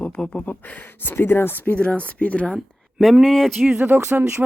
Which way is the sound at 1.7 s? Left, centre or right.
Left.